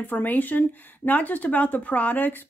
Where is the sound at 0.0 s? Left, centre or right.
Left.